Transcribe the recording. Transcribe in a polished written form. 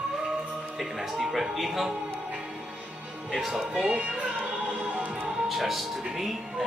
Take a nice deep breath, inhale. Exhale, fold. Chest to the knee.